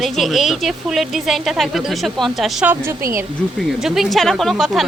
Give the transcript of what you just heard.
এই যে ফুলের ডিজাইনটা থাকবে 250, সব জুপিং এর। জুপিং ছাড়া কোনো কথা।